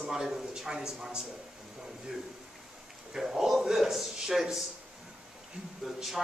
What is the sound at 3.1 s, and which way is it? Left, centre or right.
A man's voice, centre.